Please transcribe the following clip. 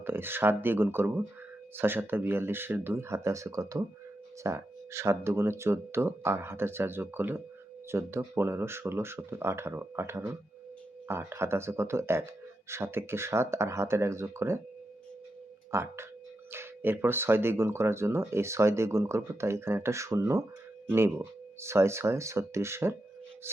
তো এই 7 দিয়ে গুণ করব, 6 7 42-এর 2, হাতে আছে কত? 4। 7 দুগুণে 14, আর হাতের 4 যোগ করলে 14, 15, 16, 17, 18, 18 8, হাতে আছে কত? 1। 7 একে 7 আর হাতের 1 যোগ করে 8। এরপর 6 দিয়ে গুণ করার জন্য এই 6 দিয়ে গুণ করবো, তাই এখানে একটা শূন্য নেব। 6 6 36-এর।